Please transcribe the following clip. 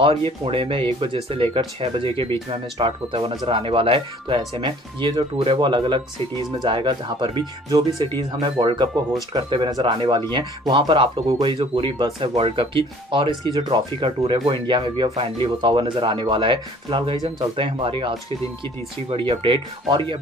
और ये पुणे में 1 बजे से लेकर 6 बजे के बीच में हमें स्टार्ट होता हुआ नजर आने वाला है। तो ऐसे में ये जो टूर है वो अलग अलग सिटीज़ में जाएगा, जहाँ पर भी जो भी सिटीज़ हमें वर्ल्ड कप को होस्ट करते हुए नजर आने वाली हैं वहाँ पर आप लोगों को ये जो पूरी बस है वर्ल्ड कप की और इसकी जो ट्रॉफी का टूर है वो इंडिया में भी अब फाइनली होता हुआ नजर आने वाला है। फिलहाल गाइस हम चलते हैं हमारे आज के दिन की तीसरी बड़ी अपडेट, और ये।